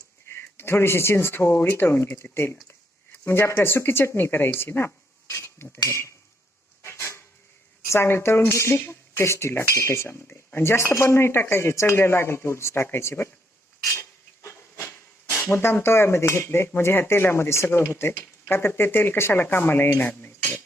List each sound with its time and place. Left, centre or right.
0.3 s speech: left
5.3 s a sound: left
5.7 s speech: left
6.8 s a sound: left
7.9 s speech: left
14.4 s speech: left